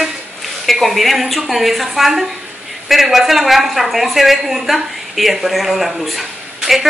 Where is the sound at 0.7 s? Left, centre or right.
Centre.